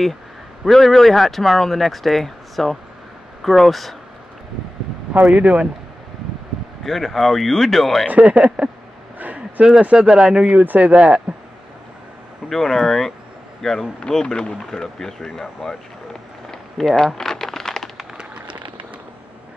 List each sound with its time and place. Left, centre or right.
0.7 s speech: centre
5.2 s speech: right
6.8 s speech: centre
8.1 s speech: right
10.5 s speech: right
12.4 s speech: centre
13.9 s speech: left
16.4 s a sound: centre